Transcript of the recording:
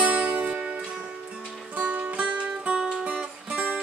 (no speech)